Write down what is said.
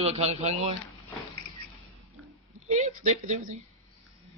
看看我。哎，不对不对不对。